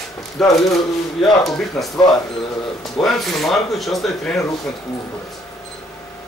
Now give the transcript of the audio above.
Da, jako bitna stvar. Bojan Crnomarković ostaje trener rukometnog kluba Borac.